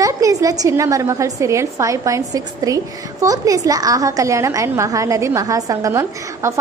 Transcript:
Third பிளேஸில் சின்ன மருமகள் சீரியல் 5.63. ஃபோர்த் பிளேஸில் ஆஹா கல்யாணம் அண்ட் மகாநதி மகா சங்கமம்.